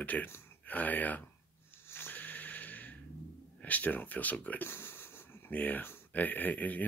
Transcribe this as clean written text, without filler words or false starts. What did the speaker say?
I still don't feel so good. Yeah, you